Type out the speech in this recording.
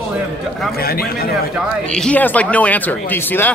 How many women have died? He has like no answer. Do you see that?